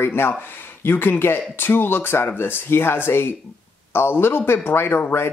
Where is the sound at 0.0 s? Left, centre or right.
Left.